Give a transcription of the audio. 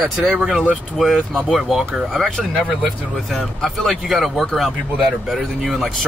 Yeah, today we're gonna lift with my boy Walker. I've actually never lifted with him. I feel like you gotta work around people that are better than you in like